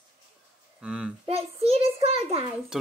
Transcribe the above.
Right, see this card, guys.